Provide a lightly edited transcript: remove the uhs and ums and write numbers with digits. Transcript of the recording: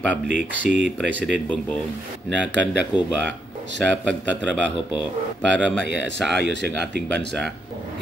Public si President Bongbong na kandakuba sa pagtatrabaho po para saayos yung ating bansa.